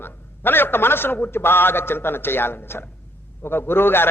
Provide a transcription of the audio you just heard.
తన యొక్క మనస్సును గూర్చి బాగా చింతన చేయాలండి సార్. ఒక గురువు గారు.